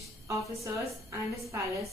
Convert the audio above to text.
Officers and his palace.